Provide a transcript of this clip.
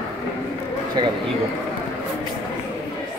Check out the eagle.